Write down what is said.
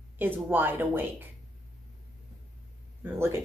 is wide awake. Look at